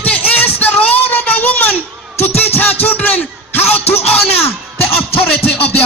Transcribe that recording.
It is the role of a woman to teach her children how to honor the authority of their